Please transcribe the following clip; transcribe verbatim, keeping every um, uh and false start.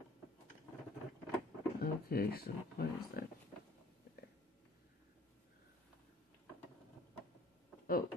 Okay, so what is that? There. Oh.